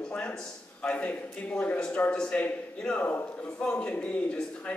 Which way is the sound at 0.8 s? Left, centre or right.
Centre.